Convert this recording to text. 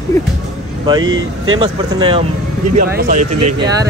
भाई famous person है हम, फिर भी आपके पास आ जाते हैं देखने। प्यार।